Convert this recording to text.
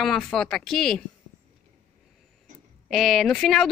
Uma foto aqui. No final.